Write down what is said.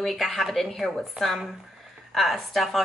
Week. I have it in here with some stuff I'll